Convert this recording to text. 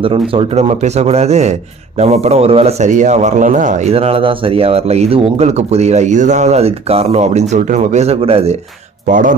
வந்துரும்னு சொல்லிட்டு நம்ம பேசக்கூடாது. நம்ம படம் ஒரு வேளை சரியாக வரலன்னா இதனால தான் சரியாக வரல, இது உங்களுக்கு புரியல, இதுதான் அதுக்கு காரணம் அப்படின்னு சொல்லிட்டு நம்ம பேசக்கூடாது. படம்.